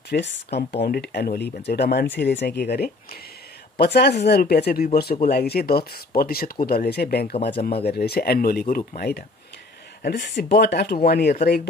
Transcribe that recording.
Interest compounded annually भन्छ। एउटा मान्छेले चाहिँ के गरे, 50,000 रुपियाँ चाहिँ 2 वर्षको लागि चाहिँ 10 प्रतिशतको दरले चाहिँ ब्याङ्कमा जम्मा गरेर चाहिँ एनुअलीको रूपमा है त। अनि त्यसपछि but after one year, तर एक।